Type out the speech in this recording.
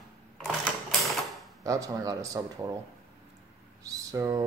That time I got a subtotal. So.